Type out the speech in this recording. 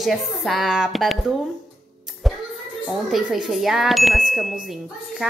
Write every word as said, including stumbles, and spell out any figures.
Hoje é sábado. Ontem foi feriado, nós ficamos em casa.